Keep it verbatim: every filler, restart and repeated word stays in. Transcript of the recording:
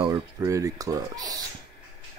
We're pretty close.